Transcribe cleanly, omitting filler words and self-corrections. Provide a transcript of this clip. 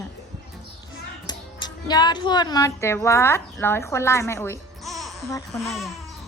ย่าทวดมาแต่วัดร้อยคนไล่ไหมอุ้ย วัดคนไล่อะ